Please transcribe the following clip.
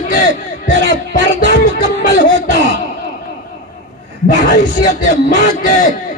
के तेरा पर्दा मुकम्मल होता, बहैसियत माँ के।